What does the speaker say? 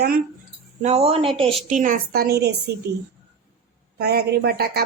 નવો અને ટેસ્ટી નાસ્તાની રેસીપી. તો આગળ બટાકા.